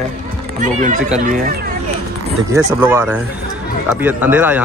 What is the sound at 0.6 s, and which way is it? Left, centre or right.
Speech, right.